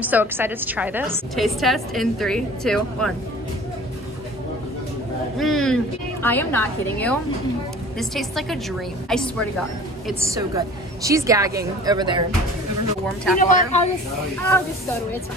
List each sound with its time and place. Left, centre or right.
0.0 s a woman's voice: centre
5.4 s a woman's voice: centre
10.3 s a woman's voice: centre
13.4 s speech: left
14.4 s speech: centre